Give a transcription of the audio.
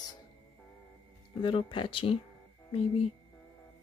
A little patchy, maybe.